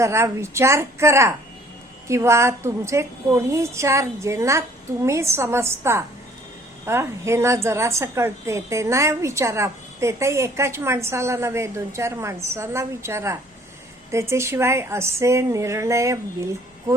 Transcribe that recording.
जरा विचार करा किंवा तुमचे कोणी चार ज्यांना तुम्ही समजता, हे ना जरासं कळते त्यांना विचारा. ते काही एकाच माणसाला नव्हे, दोन चार माणसांना विचारा. त्याच्याशिवाय असे निर्णय बिलकुल.